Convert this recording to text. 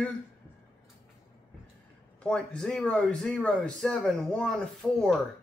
0.00714.